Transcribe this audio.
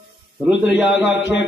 रुद्रयागाख्य।